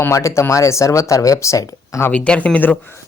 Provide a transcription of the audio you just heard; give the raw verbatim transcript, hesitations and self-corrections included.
માટે તમારે સર્વતર વેબસાઇટ, હા વિદ્યાર્થી મિત્રો.